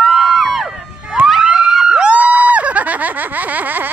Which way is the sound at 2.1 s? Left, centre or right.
Right.